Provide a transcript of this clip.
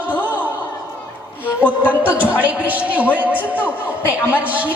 অত্যন্ত ঝড়ে বৃষ্টি হয়েছে তো, তাই আমার শীত।